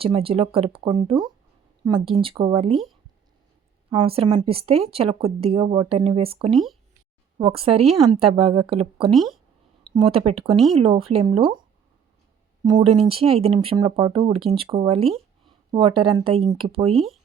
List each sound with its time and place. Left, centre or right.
0.0 s a woman's voice: right
3.8 s a woman's voice: right
6.5 s speech: centre
7.3 s a woman's voice: right
9.1 s speech: centre
9.9 s a woman's voice: right
12.6 s a woman's voice: centre
16.9 s speech: centre